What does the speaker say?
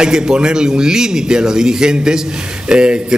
Hay que ponerle un límite a los dirigentes.